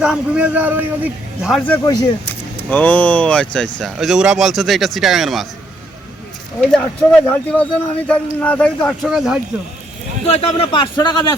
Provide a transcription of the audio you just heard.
দাম কমে যায় আর ওই ওদিক ঝাড়ছে কইছে। ও আচ্ছা আচ্ছা, ওই যে ওরা বলছে যে এটা চিটাগাঙের মাছ। ওই যে 800 টাকা ঝাড়তে পারছে না, আমি থাকলে না থাকলে তো 800 টাকা ঝাড়তো। হয়তো আমরা 500 টাকা।